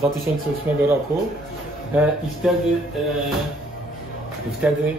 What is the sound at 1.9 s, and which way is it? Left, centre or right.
Speech, centre.